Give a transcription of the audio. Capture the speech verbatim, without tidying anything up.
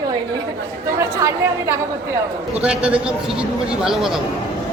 হয়নি, তোমরা ছাড়লে আমি দেখা করতে যাবো। কোথায় একটা দেখলাম সৃজিত মুখার্জি ভালো কথা বলে।